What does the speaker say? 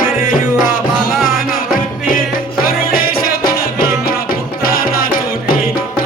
ಮೆರೆಯುವ ಬಾಲಾನ ಬಟ್ಟಿ, ಕರುಣೇಶ ಬಲ ಭೀಮನ ಪುತ್ರನ ಚೋಟಿ.